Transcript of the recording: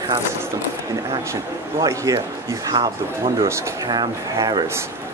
System in action. Right here, you have the wondrous Cam Harris.